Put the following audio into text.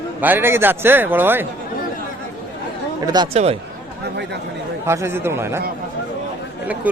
ভাই, এটা কি যাচ্ছে বড় ভাই? এটা যাচ্ছে ভাই? ফাঁস হয়েছে তো মনে হয় না? এটা।